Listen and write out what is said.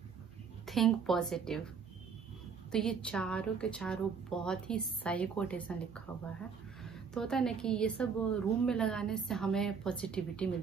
Think positive. तो ये चारों के चारों बहुत ही सही कोटेशन लिखा हुआ है। तो होता है ना कि ये सब रूम में लगाने से हमें पॉजिटिविटी मिलती।